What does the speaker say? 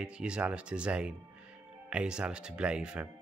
Jezelf te zijn en jezelf te blijven.